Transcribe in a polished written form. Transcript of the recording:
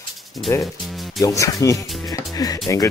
근데 영상이 앵글.